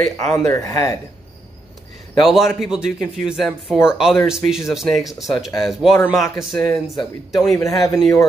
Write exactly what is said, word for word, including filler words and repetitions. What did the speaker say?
On their head. Now, a lot of people do confuse them for other species of snakes, such as water moccasins that we don't even have in New York.